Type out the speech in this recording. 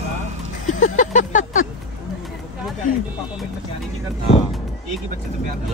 एक ही बच्चे से प्यार।